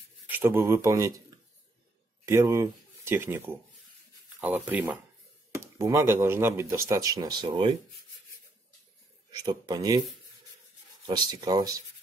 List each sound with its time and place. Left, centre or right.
0.3 s speech: centre
2.2 s speech: centre
9.4 s speech: centre
11.1 s speech: centre